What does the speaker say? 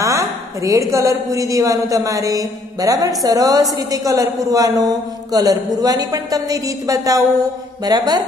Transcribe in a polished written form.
Red colour પૂરી દેવાનો તમારે, બરાબર? સરસ રીતે કલર પૂરવાનો. કલર પૂરવાની પણ તમને રીત બતાવું, બરાબર?